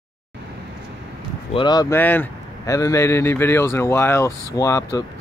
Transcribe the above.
What up, man? Haven't made any videos in a while. Swamped up.